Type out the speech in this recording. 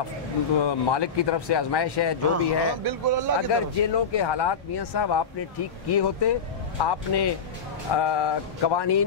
मालिक की तरफ से आजमाइश है जो भी है। बिल्कुल, अल्लाह। अगर जेलों के हालात मियाँ साहब आपने ठीक किए होते, आपने कवानीन।